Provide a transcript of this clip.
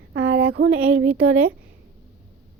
আর এখন এর ভিতরে।